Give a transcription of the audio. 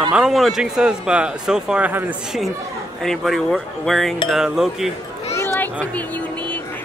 I don't want to jinx us, but so far I haven't seen anybody wearing the Loki. We like to be unique.